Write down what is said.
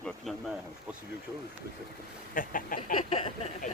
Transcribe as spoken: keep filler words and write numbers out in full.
Ben, finalement, je suis pas si vieux que ça. Je peux.